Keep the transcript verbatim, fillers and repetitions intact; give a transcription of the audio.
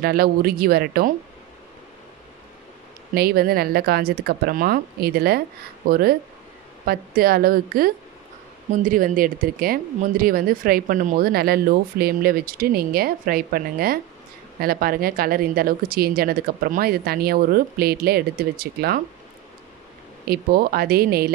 நல்லா உருகி வரட்டும். நெய் வந்து நல்லா காஞ்சதுக்கப்புறமா இதில் ஒரு பத்து அளவுக்கு முந்திரி வந்து எடுத்திருக்கேன். முந்திரி வந்து ஃப்ரை பண்ணும்போது நல்லா லோ ஃப்ளேமில் வச்சுட்டு நீங்கள் ஃப்ரை பண்ணுங்கள். நல்லா பாருங்கள், கலர் இந்த அளவுக்கு சேஞ்ச் ஆனதுக்கப்புறமா இது தனியாக ஒரு பிளேட்டில் எடுத்து வச்சுக்கலாம். இப்போது அதே நெய்யில்.